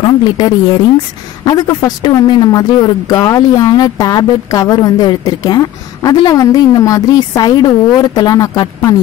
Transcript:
Glitter earrings. அதுக்கு first வந்து இந்த மாதிரி ஒரு காலியான டேப்லெட் கவர் வந்து எடுத்திருக்கேன். அதில் வந்து இந்த மாதிரி சைடு ஓரத்தெல்லாம் நான் கட் பண்ணி.